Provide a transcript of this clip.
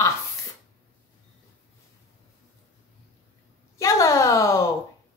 Off. Yellow.